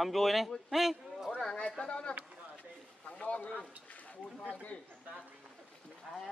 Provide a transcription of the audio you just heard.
ខ្ញុំជួយនេះនេះ អូនថ្ងៃទឹកអូនណាខាងបងយើងមួយថយគេ។